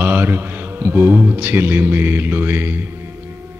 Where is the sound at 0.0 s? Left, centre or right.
Right.